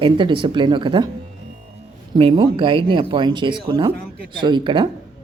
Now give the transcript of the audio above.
ఎంత డిసిప్లినో కదా. మేము గైడ్ని అపాయింట్ చేసుకున్నాం. సో ఇక్కడ.